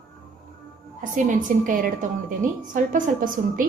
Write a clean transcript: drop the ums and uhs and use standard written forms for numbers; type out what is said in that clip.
ಹಸಿ ಮೆಣಸಿನ್ಕಾಯಿ 2 ತೊಗೊಂಡಿದ್ದೀನಿ, ಸ್ವಲ್ಪ ಸ್ವಲ್ಪ ಶುಂಠಿ.